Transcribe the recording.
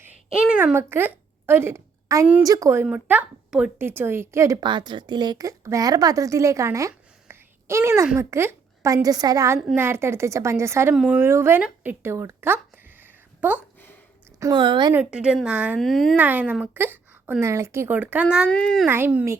ഇനി നമുക്ക് ഒരു 5 കോഴിമുട്ട പൊട്ടിച്ചൊഴിക്കുക ഒരു പാത്രത്തിലേക്ക്, വേറെ പാത്രത്തിലേക്കാണ്. ഇനി നമുക്ക് പഞ്ചസാര, ആ നേരത്തെ എടുത്ത് വെച്ച പഞ്ചസാര മുഴുവനും ഇട്ട് കൊടുക്കാം. അപ്പോൾ മുഴുവൻ ഇട്ടിട്ട് നന്നായി നമുക്ക് ഒന്ന് ഇളക്കി കൊടുക്കാം. നന്നായി മിക്സ്.